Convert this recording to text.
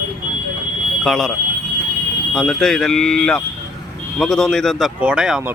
Colour. എന്നിട്ട് ഇതെല്ലാം നമുക്ക് തോന്നുന്നു ഇതെന്താ കൊടയാണോ?